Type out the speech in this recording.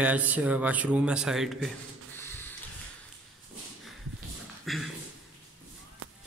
Washroom है side पे।